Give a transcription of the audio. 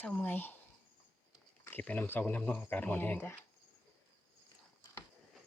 เซาเมื่อย เก็บไปนำเซาไปนำเนาะ อากาศร้อนแฮง แม่นจ้ะ